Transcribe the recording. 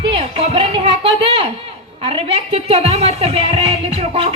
ಕೊಬ್ಬರಿ ಹಾಕೋದು, ಅರ್ಬ್ಯಾಗ ಚುಚ್ಚೋದ, ಮತ್ತ ಬೇರೆ ಎಲ್ಲಿ ತಿಳ್ಕೊ.